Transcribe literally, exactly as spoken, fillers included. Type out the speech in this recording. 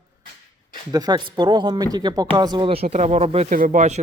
Дефект з порогом ми тільки показували, що треба робити, ви бачили.